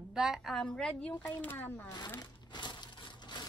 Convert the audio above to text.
But red yung kay mama.